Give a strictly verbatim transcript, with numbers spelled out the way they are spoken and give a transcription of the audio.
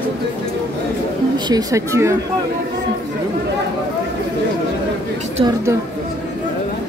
Şey satıyor. Петарда.